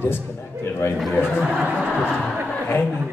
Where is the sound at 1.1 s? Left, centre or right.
Left.